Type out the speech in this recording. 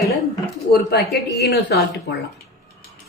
அதில் ஒரு packet Eno salt போடலாம்.